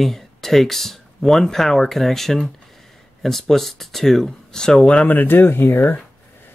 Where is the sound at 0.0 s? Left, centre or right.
Centre; by 5.0 s left.